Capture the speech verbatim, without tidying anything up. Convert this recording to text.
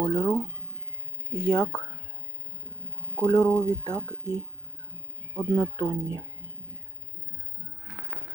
Кольору, як кольорові, так і однотонні.